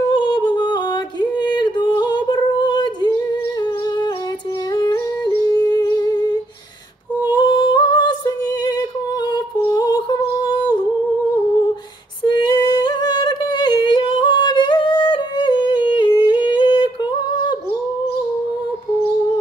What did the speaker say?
Благих добродетелей, постников похвалу, Сергия великого.